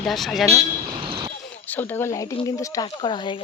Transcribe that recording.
সাজানো সব দেখো, লাইটিং কিন্তু স্টার্ট করা হয়ে গেছে।